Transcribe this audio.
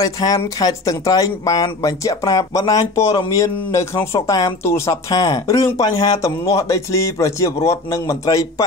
រិស្ថានខេត្តស្ទឹងត្រែងបានបញ្ជាក់ប្រាប់បណ្ដាញព័ត៌មាននៅក្នុងស្រុកតាមទូរស័ព្ទថា រឿងបញ្ហាទំនាស់ដីធ្លីប្រជាពលរដ្ឋនិងមន្ត្រីប